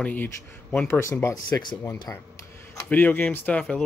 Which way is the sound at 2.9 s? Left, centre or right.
Left.